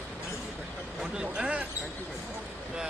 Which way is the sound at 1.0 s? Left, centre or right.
Centre.